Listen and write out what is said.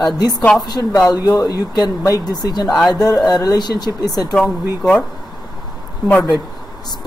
This coefficient value, you can make decision either a relationship is strong, weak or moderate.